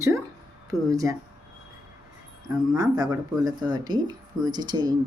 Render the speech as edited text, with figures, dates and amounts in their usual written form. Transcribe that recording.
పూజ అమ్మ బగడ పూలతోటి పూజ.